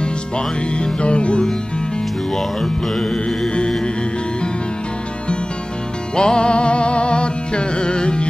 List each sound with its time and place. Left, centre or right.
0.7 s music: left
2.3 s mantra: centre
6.1 s music: left